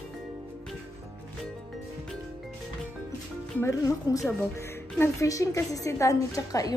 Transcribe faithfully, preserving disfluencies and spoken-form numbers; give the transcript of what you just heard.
Meron akong sabaw. Nag-fishing kasi si Danny tsaka yung